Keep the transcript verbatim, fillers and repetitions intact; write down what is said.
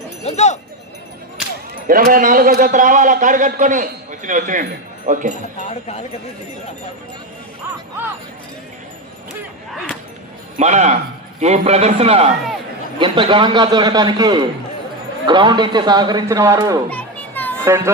ఇరవై నాలుగో జత రావాలా కాడి కట్టుకొని. వచ్చినాయి, వచ్చినాయండి. ఓకే. మన ఈ ప్రదర్శన ఇంత ఘనంగా జరగటానికి గ్రౌండ్ ఇచ్చి సహకరించిన వారు సెంట్.